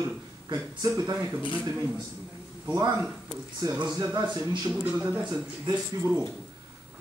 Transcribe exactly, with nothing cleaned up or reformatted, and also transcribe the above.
Це питання Кабінету міністрів. План це розглядатися, він ще буде розглядатися десь півроку.